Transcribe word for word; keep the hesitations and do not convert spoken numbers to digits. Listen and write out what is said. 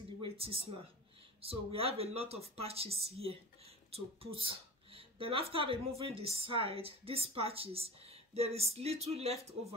The way it is now. So we have a lot of patches here to put. Then after removing the side, these patches, there is little left over.